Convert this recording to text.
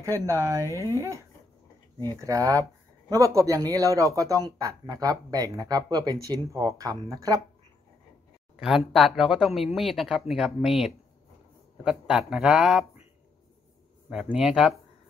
แค่ไหน นี่ครับ เมื่อประกบอย่างนี้แล้วเราก็ต้องตัดนะครับ แบ่งนะครับ เพื่อเป็นชิ้นพอคำนะครับ การตัดเราก็ต้องมีมีดนะครับนี่ครับมีด แล้วก็ตัดนะครับ แบบนี้ครับ